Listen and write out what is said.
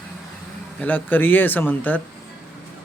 याला करिये असं म्हणतात.